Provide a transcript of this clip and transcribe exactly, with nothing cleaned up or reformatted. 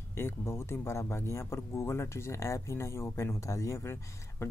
एक बहुत ही बड़ा बग, यहाँ पर Google AdSense app ही नहीं ओपन होता है। जी हाँ फ्रेंड। और।